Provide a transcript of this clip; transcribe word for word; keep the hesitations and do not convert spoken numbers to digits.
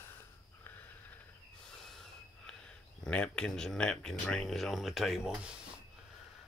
Napkins and napkin rings on the table.